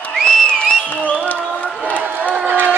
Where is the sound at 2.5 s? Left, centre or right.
Right.